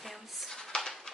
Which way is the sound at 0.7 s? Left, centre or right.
Left.